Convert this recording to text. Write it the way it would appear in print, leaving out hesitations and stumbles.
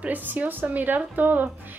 Preciosa, mirar todo.